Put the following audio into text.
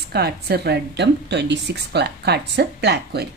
Cards റെഡും 26 cards ബ്ലാക്കും ആയിരിക്കും.